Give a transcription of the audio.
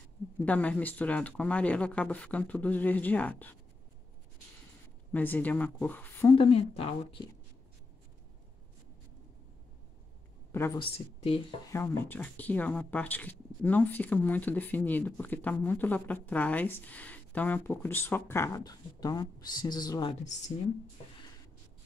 Ainda mais misturado com amarelo, acaba ficando tudo esverdeado. Mas ele é uma cor fundamental aqui. Pra você ter realmente. Aqui é uma parte que não fica muito definida, porque tá muito lá pra trás, então é um pouco desfocado. Então, cinza azulado em cima.